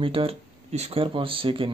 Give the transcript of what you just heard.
Meter square per second.